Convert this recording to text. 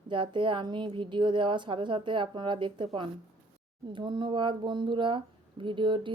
যাতে আমি ভিডিও দেওয়ার সাথে সাথে আপনারা দেখতে পান। ধন্যবাদ বন্ধুরা ভিডিওটি।